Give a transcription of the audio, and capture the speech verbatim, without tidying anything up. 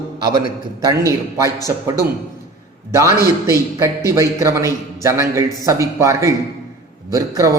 அவனுக்கு தண்ணீர் பாய்ச்சப்படும். தானியத்தை கட்டி வைக்கிறவனை ஜனங்கள் சபிப்பார்கள். விற்கிறவன்.